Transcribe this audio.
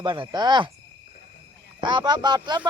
હતા. આપણા બાટલા.